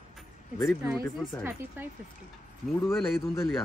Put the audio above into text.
Very beautiful saree. 3550. 3550.